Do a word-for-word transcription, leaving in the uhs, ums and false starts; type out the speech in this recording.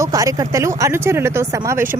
కార్యకర్తలు, అనుచరులతో సమావేశం.